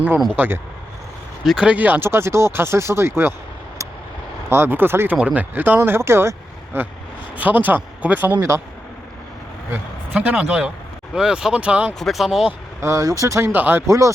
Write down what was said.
안으로는 못 가게. 이 크랙이 안쪽까지도 갔을 수도 있고요. 아, 물결 살리기 좀 어렵네. 일단은 해볼게요. 예. 4번 창 903호입니다. 예, 상태는 안 좋아요. 네, 4번 창 903호 욕실창입니다. 아, 보일러.